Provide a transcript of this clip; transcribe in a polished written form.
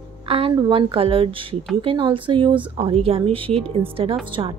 and one colored sheet. You can also use origami sheet instead of chart.